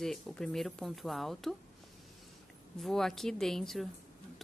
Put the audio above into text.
O primeiro ponto alto, vou aqui dentro.